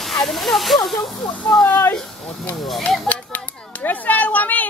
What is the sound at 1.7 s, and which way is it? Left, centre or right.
Speech, left.